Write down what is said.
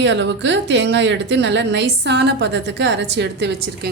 அளவுக்கு தேங்காய் எடுத்து நல்லா நைஸான பதத்துக்கு அரைச்சி எடுத்து வச்சுருக்கேன்.